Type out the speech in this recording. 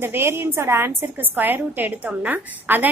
இந்த வேரியன்ஸோட ஆன்சருக்கு square root எடுத்தோம்னா அதான்.